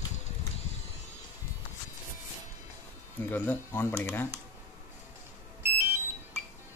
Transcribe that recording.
இங்கே வந்து ஆன் பண்ணிக்கிறேன்.